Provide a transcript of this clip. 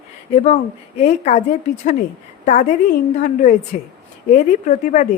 এবং এই কাজের পিছনে তাদেরই ইন্ধন রয়েছে। এরই প্রতিবাদে।